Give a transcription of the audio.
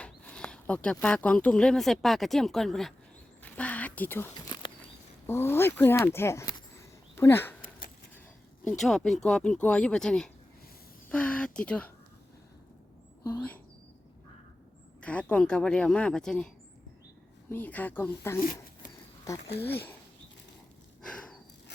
ออกจากป่ากวางตุ้งเลยมาใส่ป่ากระเทียมก่อนพุ่นนะ ปาดติโถ โอ้ยคืองามแท้ พุ่นนะ เป็นช่อเป็นกอเป็นกออยู่บัดนี้ ปาดติโถ โอ้ย ขากล่องกะบ่ได้เอามาบัดนี้ มีขากล่องตั้ง ตัดเลย